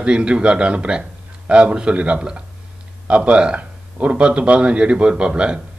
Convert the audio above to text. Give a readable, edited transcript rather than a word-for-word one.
Interview card அனுப்புகிறேன் அப்படின்னு சொல்லிடுறாப்புல. அப்போ ஒரு 10-15 அடி போயிருப்பாப்புல.